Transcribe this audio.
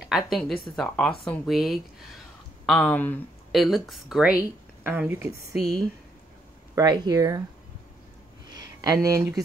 I think this is an awesome wig. It looks great. You could see right here. And then you can